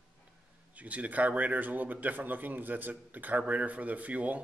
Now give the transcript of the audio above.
As you can see, the carburetor is a little bit different looking. That's the carburetor for the fuel.